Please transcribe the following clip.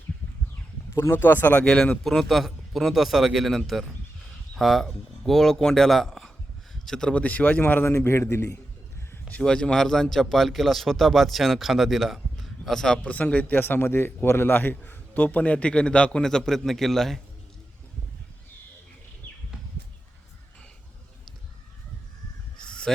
पूर्णत्वासाला गेल्यानंतर हा गोवळकोंड्याला छत्रपती शिवाजी महाराजांनी भेट दिली. शिवाजी महाराजांच्या पालखीला स्वतः बादशहानं खांदा दिला, असा हा प्रसंग इतिहासामध्ये कोरलेला आहे. तो पण या ठिकाणी दाखवण्याचा प्रयत्न केलेला आहे.